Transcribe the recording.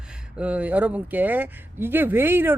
여러분께 이게 왜